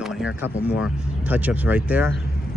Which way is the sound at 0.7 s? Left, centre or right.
Centre.